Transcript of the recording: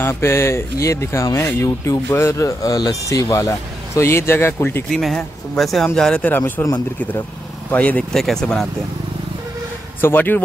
यहाँ पे ये दिखा हमें यूट्यूबर लस्सी वाला। तो ये जगह कुलटिकरी में है। तो वैसे हम जा रहे थे रामेश्वर मंदिर की तरफ, तो आइए देखते हैं कैसे बनाते हैं। So what you